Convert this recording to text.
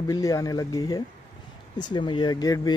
बिल्ली आने लग गई है, इसलिए मैं यह गेट भी।